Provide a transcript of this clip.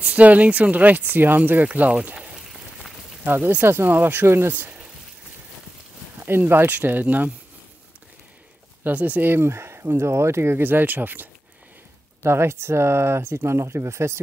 Links und rechts, die haben sie geklaut. Ja, so ist das, wenn man was Schönes in den Wald stellt, ne? Das ist eben unsere heutige Gesellschaft. Da rechts sieht man noch die Befestigung.